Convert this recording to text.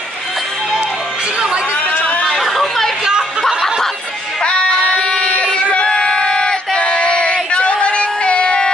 She's gonna light this bitch on fire. Oh my god. Happy birthday! Nobody cares.